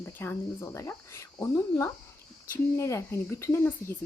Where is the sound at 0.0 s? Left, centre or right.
Left.